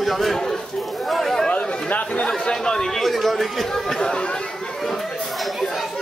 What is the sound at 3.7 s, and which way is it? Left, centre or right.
Speech, centre.